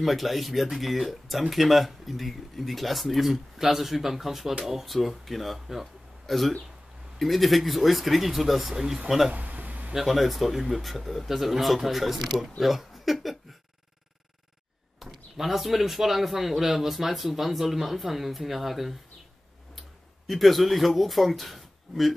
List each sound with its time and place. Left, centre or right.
0.0 s a man's voice: centre
9.3 s a sound: right
9.9 s a man's voice: centre
15.3 s a man's voice: centre
20.2 s a man's voice: centre